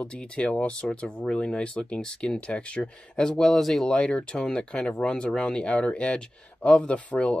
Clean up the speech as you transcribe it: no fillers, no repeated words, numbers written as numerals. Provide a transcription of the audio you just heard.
Detail, all sorts of really nice looking skin texture, as well as a lighter tone that kind of runs around the outer edge of the frill.